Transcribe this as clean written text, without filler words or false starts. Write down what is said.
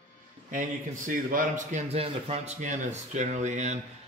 And you can see the bottom skin's in, the front skin is generally in.